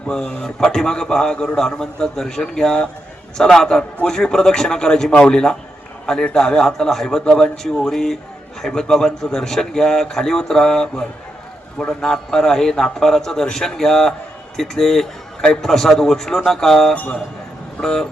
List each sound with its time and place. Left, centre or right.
0.4 s a man's voice: centre
16.9 s a man's voice: centre